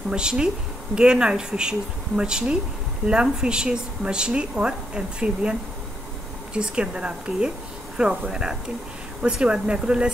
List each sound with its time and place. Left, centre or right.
0.1 s speech: centre